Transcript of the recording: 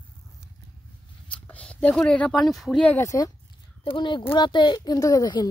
দেখুন এটা পানি ফুরিয়ে গেছে। দেখুন এই গুড়াতে কিন্তু দেখেন।